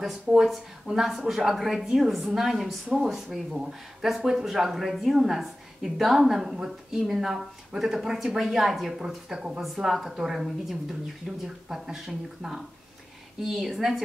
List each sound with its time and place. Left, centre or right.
0.3 s speech: centre